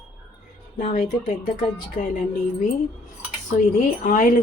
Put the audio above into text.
నావైతే పెద్ద కజ్జికాయలండి ఇవి. సో ఇది ఆయిల్.